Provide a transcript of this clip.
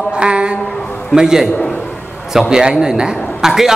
អានមិនទេស្រុកយាយឯងនៅណាអាគេ។